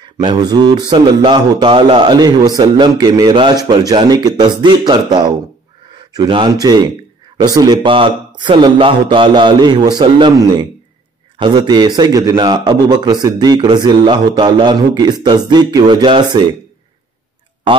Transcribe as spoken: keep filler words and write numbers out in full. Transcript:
मैं हुजूर सल्लल्लाहु ताला अलैहि वसल्लम के मेराज पर जाने की तस्दीक करता हूँ। चुनांचे रसूल पाक सल्लल्लाहु ताला अलैहि वसल्लम ने हज़रत सैयदना अबू बकर सिद्दीक रज़ी अल्लाह ताला अन्हु की इस तस्दीक की वजह से।